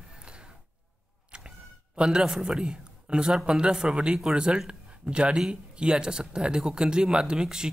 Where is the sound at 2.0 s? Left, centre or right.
Centre.